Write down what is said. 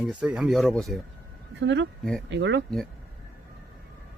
생겼어요. 한번 열어보세요. 손으로? 네. 이걸로? 예.